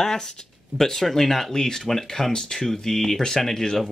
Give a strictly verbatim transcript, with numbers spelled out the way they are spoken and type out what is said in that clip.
Last but certainly not least, when it comes to the percentages of